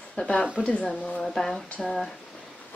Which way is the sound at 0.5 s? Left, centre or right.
Left.